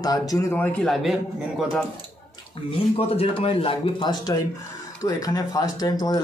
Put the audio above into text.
তার জন্য তোমাদের কি লাগবে, মেন কথা যেটা তোমাদের লাগবে ফার্স্ট টাইম, তো এখানে ফার্স্ট টাইম তোমাদের।